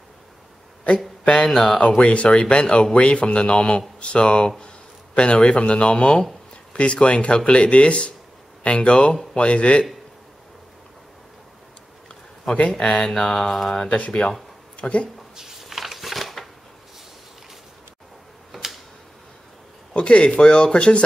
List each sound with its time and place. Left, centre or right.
1.2 s speech: left
1.5 s mantra: centre
1.8 s speech: left
12.5 s speech: left
13.2 s mantra: centre
13.8 s speech: left
15.3 s a sound: centre
18.5 s a sound: centre
19.9 s speech: left